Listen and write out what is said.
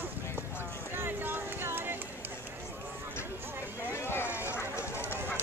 Got it, y'all. We got it.